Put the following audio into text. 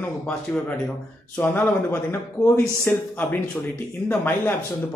உங்களுக்கு பாசிட்டிவாக காட்டிடும். ஸோ அதனால வந்து பார்த்தீங்கன்னா கோவிசெல்ஃப் அப்படின்னு சொல்லிட்டு இந்த மைலேப்ஸ் வந்து.